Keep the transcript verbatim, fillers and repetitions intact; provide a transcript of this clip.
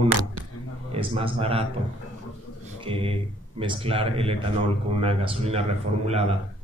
Uno, es más barato que mezclar el etanol con una gasolina reformulada.